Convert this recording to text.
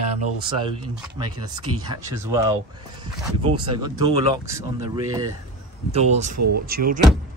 And also making a ski hatch as well. We've also got door locks on the rear doors for children.